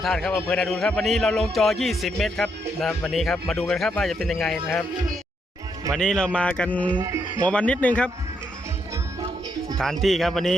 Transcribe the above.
ธาตุครับอำเภอนาดูนครับวันนี้เราลงจอ 20 เมตรครับนะครับวันนี้ครับมาดูกันครับว่าจะเป็นยังไงนะครับ วันนี้เรามากันหัววันนิดนึงครับ สถานที่ครับวันนี้